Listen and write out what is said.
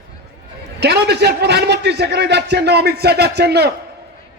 কেন দেশের প্রধানমন্ত্রী সেখানে যাচ্ছেন না, অমিত শাহ যাচ্ছেন না?